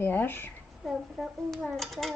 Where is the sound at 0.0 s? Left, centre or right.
Left.